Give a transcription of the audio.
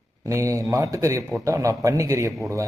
நீ மாட்டுக்கறியை போட்டால் நான் பன்னிக்கறியை போடுவேன்.